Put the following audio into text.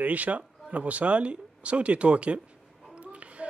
Isha unaposali sauti itoke.